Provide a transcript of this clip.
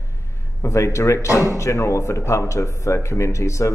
The Director General of the Department of Community Services.